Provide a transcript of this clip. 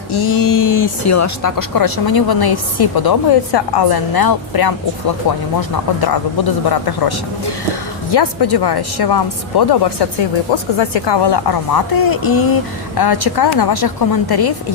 І Сілаш також. Коротше, мені вони всі подобаються, але Нел прям у флаконі. Можна одразу, буду збирати гроші. Я сподіваюся, що вам сподобався цей випуск, зацікавили аромати і чекаю на ваших коментарів.